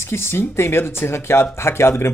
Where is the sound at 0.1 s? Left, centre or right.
Left.